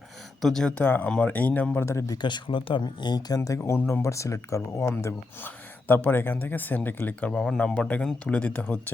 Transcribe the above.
তো যেহেতু আমার এই নাম্বার দ্বারা বিকাশ খোলা, তো আমি এইখান থেকে অন্য নাম্বার সিলেক্ট করবো, 1 দেবো। তারপর এখান থেকে সেন্ডে ক্লিক করবো। আমার নাম্বারটা কিন্তু তুলে দিতে হচ্ছে।